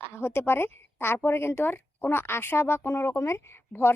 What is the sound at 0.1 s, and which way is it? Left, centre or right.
A woman's voice, left.